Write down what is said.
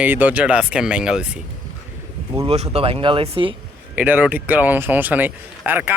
এই দরজাটা আজকে আমি ভেঙ্গালেছি, ভুলবশত ভেঙ্গালেছি, এটারও ঠিক করা আমার সমস্যা নেই। আর।